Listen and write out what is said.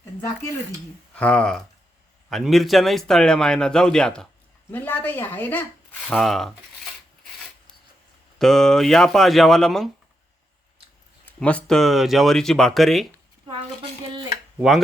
आणि जाकेल होती ही. हा, आणि मिरच्या नाहीच तळल्या मायना, जाऊ दे आता. म्हणलं आता हे आहे ना. हा, तर या पा जेवाला मग. मस्त ज्वारीची भाकर आहे. वांग पण केलेलं आहे. वांग.